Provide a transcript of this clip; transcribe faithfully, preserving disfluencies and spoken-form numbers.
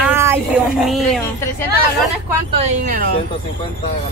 Ay, Dios mío. trescientos galones, ¿cuánto de dinero? ciento cincuenta.